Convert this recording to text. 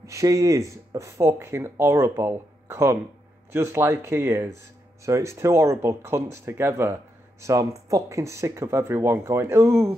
She is a fucking horrible cunt, just like he is. So it's two horrible cunts together. So I'm fucking sick of everyone going, oh,